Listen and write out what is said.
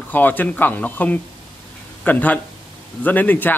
Khò chân cẳng nó không cẩn thận, dẫn đến tình trạng.